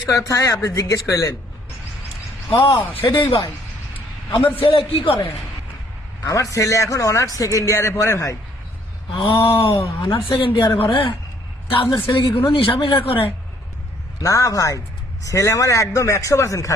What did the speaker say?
করার থাকে আপনি জিজ্ঞেস করলেন। হ্যাঁ, সেটাই ভাই। আমার ছেলে কি করে? আমার ছেলে এখন অনার্স সেকেন্ড ইয়ারে পড়ে ভাই। ও, অনার্স সেকেন্ড ইয়ারে পড়ে। তা আপনার ছেলে কি কোনো নেশা মেশা করে? না ভাই, ছেলে আমার একদম 100% খাঁটি।